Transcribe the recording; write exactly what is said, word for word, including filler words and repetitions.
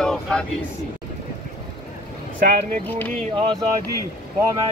و خبیثی. سرنگونی آزادی با.